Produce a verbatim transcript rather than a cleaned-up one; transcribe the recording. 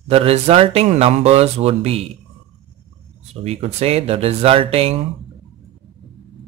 The resulting numbers would be, so we could say the resulting